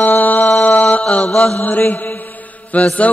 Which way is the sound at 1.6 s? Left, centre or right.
Left.